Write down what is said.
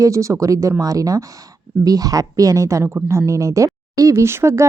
చూసి ఒకరిద్దరు మారినా బీ హ్యాపీ అని అయితే అనుకుంటున్నాను నేనైతే. ఈ విశ్వక్.